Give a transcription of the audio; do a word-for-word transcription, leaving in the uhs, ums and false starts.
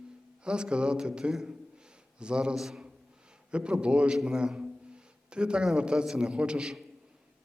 А сказати: ти зараз випробовуєш мене, ти і так навертатися не хочеш.